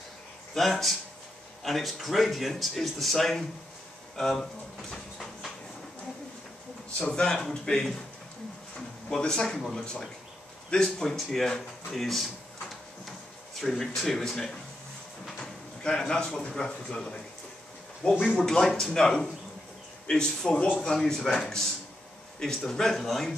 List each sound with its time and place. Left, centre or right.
0.6 s a man's voice: centre
4.9 s a sound: centre
7.0 s a man's voice: centre
9.2 s a man's voice: centre
10.7 s a man's voice: centre
11.9 s a sound: centre
13.6 s a man's voice: centre
15.8 s a man's voice: centre
18.2 s a man's voice: centre